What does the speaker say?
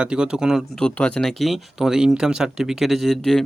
জাতিগত কোনো তথ্য আছে নাকি, তোমাদের ইনকাম সার্টিফিকেটে যে যে।